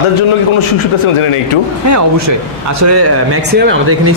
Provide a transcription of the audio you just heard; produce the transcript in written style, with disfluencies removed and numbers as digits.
তাদের জন্য কি কোনো সুযোগ সুবিধা আছে জেনে নেই একটু। হ্যাঁ, অবশ্যই। আসলে ম্যাক্সিমাম আমাদের এখানে।